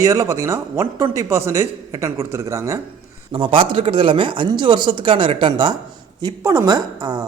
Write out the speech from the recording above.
இயரில் பார்த்தீங்கன்னா 120% ரிட்டர்ன் கொடுத்துருக்குறாங்க. நம்ம பார்த்துட்டு இருக்கிறது எல்லாமே 5 வருஷத்துக்கான ரிட்டர்ன் தான். இப்போ நம்ம